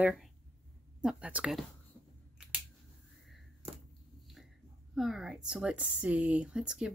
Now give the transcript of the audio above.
There. No, that's good. All right, so let's see. Let's give